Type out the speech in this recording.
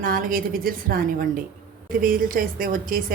4-5 whistles రానివ్వండి. Whistles చేస్తే వచ్చేసే.